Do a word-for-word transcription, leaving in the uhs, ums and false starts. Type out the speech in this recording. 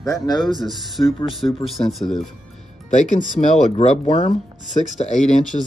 That nose is super, super sensitive. They can smell a grubworm six to eight inches.